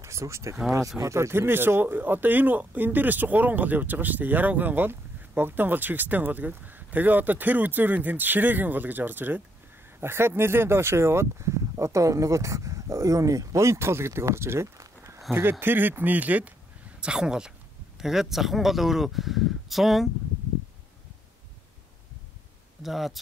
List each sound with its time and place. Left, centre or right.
0.0 s speech: right
14.8 s a sound: right
15.6 s speech: right
17.0 s speech: centre
22.8 s speech: centre